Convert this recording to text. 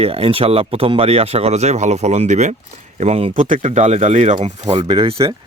ইনশাল্লাহ প্রথমবারই আশা করা যায় ভালো ফলন দিবে এবং প্রত্যেকটা ডালে ডালে এরকম ফল বের হয়েছে।